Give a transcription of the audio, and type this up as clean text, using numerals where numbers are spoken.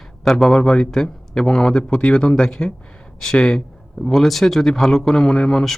তার বাবার বাড়িতে এবং আমাদের প্রতিবেদন দেখে। সে বলেছে যদি ভালো কোনো মনের মানুষ।